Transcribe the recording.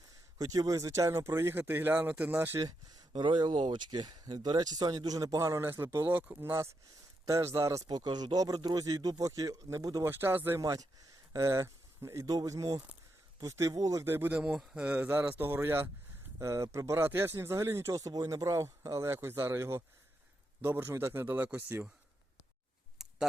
Хотів би, звичайно, проїхати і глянути наші рояловочки. До речі, сьогодні дуже непогано несли пилок у нас. Теж зараз покажу. Добре, друзі, йду, поки не буду ваш час займати. Йду візьму пустий вулик, де й будемо зараз того роя прибирати. Я всім взагалі нічого з собою не брав, але якось зараз його добре, що він так недалеко сів. Так.